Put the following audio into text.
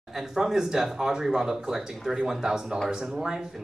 And from his death, Audrey wound up collecting $31,000 in life